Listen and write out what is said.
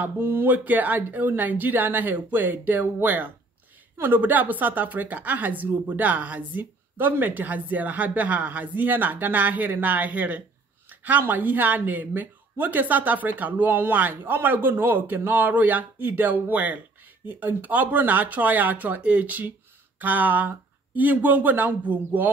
Bụ nwoke Naijiria anaghị ekwe ede will. Mana obodo a bụ South Africa, a haziri obodo a ahazi, gọọmenti haziere ha be ha ahazi, ihe na-aga n'ahịrị n'ahịrị, ha ma ihe a na-eme. Nwoke South Africa lụọ nwaanyị, ọ marago na oke n'ọrụ ya ide will. Ọ bụrụ na achọọ ya achọ echi ka ihe ngwongwo na ngwongwo.